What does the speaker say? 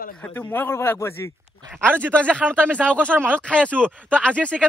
সেইটো মই কৰিব লাগিব আজি। আৰু যিহেতু আজি খানাটো আমি জাউ গছৰ মাজত খাই আছো, তো আজিৰ চিকেন।